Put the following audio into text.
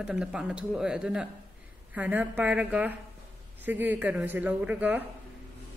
ꯃꯇꯝꯗ ꯄꯥꯛꯅ ꯊꯣꯛꯂꯛꯑꯣꯏ꯫ ꯑꯗꯨꯅ ꯁꯨꯃꯥꯏꯅ ꯄꯥꯏꯔꯒ ꯁꯤꯒꯤ ꯀꯩꯅꯣꯁꯦ ꯂꯧꯔꯒ꯫